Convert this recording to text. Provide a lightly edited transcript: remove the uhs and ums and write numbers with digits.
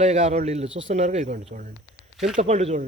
గారు వాళ్ళు ఇల్లు చూస్తున్నారు. ఇదిగోండి చూడండి, చింతపండు చూడండి.